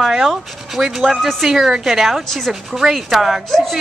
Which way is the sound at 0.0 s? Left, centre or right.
Centre.